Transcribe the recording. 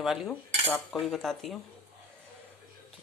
वाली हूँ, तो आपको भी बताती हूँ। तो।